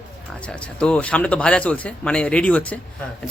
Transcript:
আচ্ছা আচ্ছা, তো সামনে তো ভাজা চলছে, মানে রেডি হচ্ছে। হ্যাঁ।